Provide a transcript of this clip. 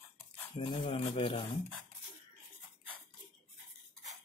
ഇതിന് പറയുന്ന പേരാണ്.